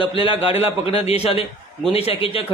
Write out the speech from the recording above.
लपलेल्या गाडीला पकडण्यात यश आले. गुन्हे शाखेच्या.